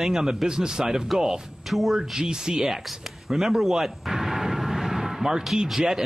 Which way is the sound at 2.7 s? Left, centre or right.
Centre.